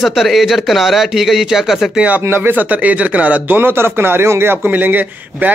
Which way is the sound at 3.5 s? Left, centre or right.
Right.